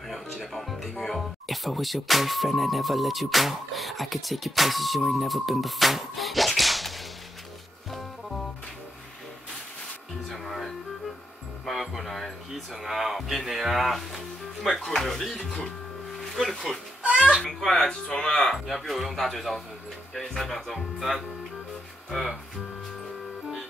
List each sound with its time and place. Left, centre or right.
0.4 s speech: centre
10.3 s music: centre
12.8 s speech: centre
17.6 s speech: centre
18.7 s speech: centre